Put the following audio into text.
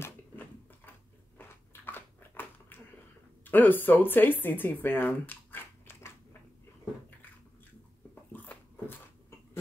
It is so tasty, T-Fam.